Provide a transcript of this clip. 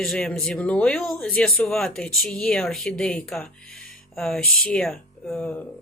Зі мною з'ясувати, чи є орхідейка ще.